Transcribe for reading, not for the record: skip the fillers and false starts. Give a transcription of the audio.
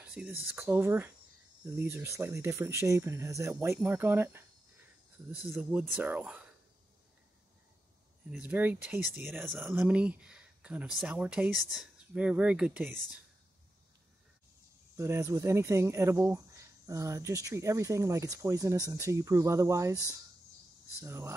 See, this is clover. The leaves are slightly different shape and it has that white mark on it. So this is the Woodsorrel. And it's very tasty. It has a lemony kind of sour taste. It's very, very good taste. But as with anything edible, just treat everything like it's poisonous until you prove otherwise. So